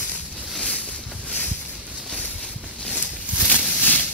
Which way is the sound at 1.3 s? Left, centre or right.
Left.